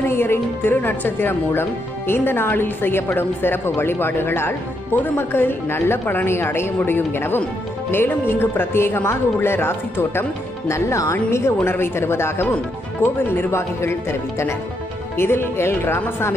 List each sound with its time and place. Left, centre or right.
0.0 s speech: left
6.8 s speech: left
10.7 s speech: left
11.2 s speech: left
11.6 s speech: left
15.1 s speech: left